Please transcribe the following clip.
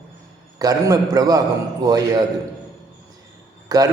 கர்ம பிரவாகம் ஓயாது.